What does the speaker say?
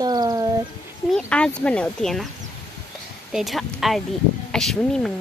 तर मी आज बनवते ना, त्याच्या आधी अश्विनी.